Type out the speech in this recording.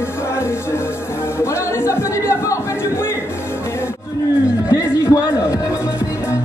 Voilà, on les applaudit bien fort, faites du bruit. Tenue des Iguales.